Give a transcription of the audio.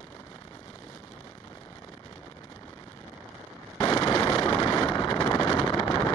(no speech)